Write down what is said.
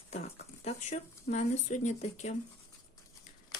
Так що в мене сьогодні таке.